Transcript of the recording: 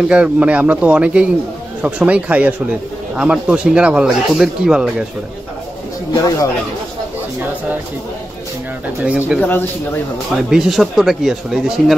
এখানকার মানে আমরা তো অনেকেই সবসময় খাই আসলে, আমার তো সিঙ্গারা ভালো লাগে, তোদের কি ভালো লাগে আসলে? সিঙ্গারাই ভালো লাগে। সিঙ্গারা ছাড়া কি সিঙ্গারাটাই মানে এখানকার সিঙ্গারাই ভালো। মানে বিশেষত্বটা কি আসলে এই যে সিঙ্গারা?